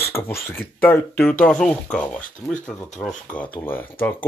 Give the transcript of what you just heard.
Roskapussikin täyttyy taas uhkaavasti. Mistä tuot roskaa tulee? Tää on.